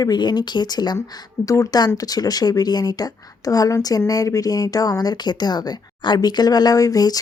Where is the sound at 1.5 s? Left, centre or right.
Left.